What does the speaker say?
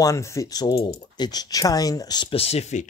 One fits all. It's chain specific.